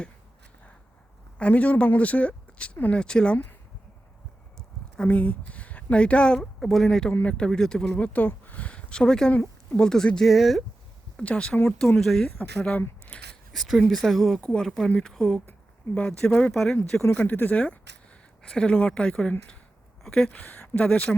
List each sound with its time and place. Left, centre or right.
1.4 s speech: left
5.0 s speech: left
6.6 s speech: centre
7.9 s speech: centre
10.2 s speech: centre
11.2 s speech: centre
11.9 s speech: centre
12.5 s speech: centre
13.5 s speech: centre
14.4 s speech: centre
17.1 s speech: left; by 20.3 s centre
20.3 s speech: left